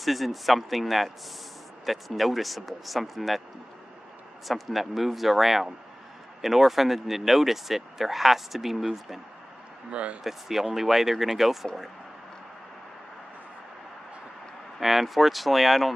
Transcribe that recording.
Isn't something that's noticeable, something that moves around. In order for them to notice it, there has to be movement. Right. That's the only way they're going to go for it. And unfortunately, I don't